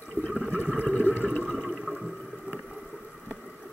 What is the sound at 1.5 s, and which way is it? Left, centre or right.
Toilet flush, centre.